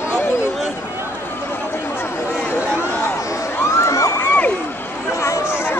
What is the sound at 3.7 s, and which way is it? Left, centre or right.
Crowd, left.